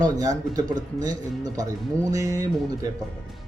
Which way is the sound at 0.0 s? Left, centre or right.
Centre.